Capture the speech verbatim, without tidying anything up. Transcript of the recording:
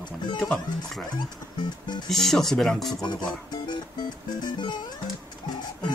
こに行ってこい、お前。これ。一生滑らんくす、この子は。